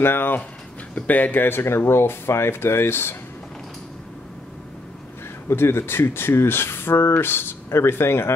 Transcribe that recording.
Now, the bad guys are going to roll 5 dice. We'll do the 2 twos first. Everything